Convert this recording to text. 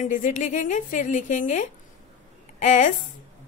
Digit लिखेंगे, फिर लिखेंगे S।